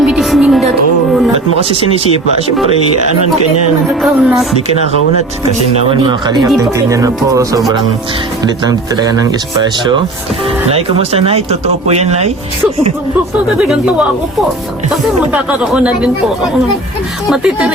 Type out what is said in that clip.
Bitis ninda Oh, ba't mo kasi sinisipa? Siyempre, anon ka niyan? Nagkakaunat. Di ka nakaunat. Kasi naman mga kalingap, tingnan na po. Sobrang lit lang talaga ng espasyo. Nay, kumusta Nay? Totoo po yan, Nay? Talagang tuwa ko po. Kasi magkakaroon na din po ako ng matitira.